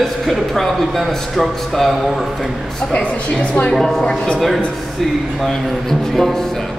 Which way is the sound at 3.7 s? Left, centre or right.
Centre.